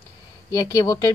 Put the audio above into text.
E aqui eu vou terminar.